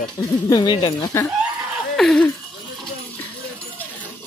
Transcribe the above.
మీటన్నా.